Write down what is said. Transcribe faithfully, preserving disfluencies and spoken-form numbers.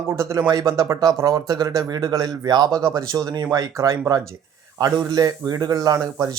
മാങ്കൂട്ടത്തിലുമായി ബന്ധപ്പെട്ട പ്രവർത്തകരുടെ വീടുകളിൽ വ്യാപക പരിശോധനയുമായി ക്രൈംബ്രാഞ്ച്. അടൂരിലെ വീടുകളിലാണ് പരിശോധന.